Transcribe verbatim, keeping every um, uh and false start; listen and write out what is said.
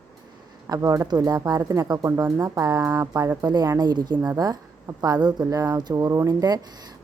അപ്പോൾ അവിടെ തുലാഭാരത്തിനൊക്കെ കൊണ്ടുവന്ന പഴക്കൊലയാണ് ഇരിക്കുന്നത്. അപ്പോൾ അത് തുലാ ചോറൂണിന്റെ.